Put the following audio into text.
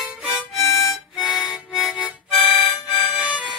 (no speech)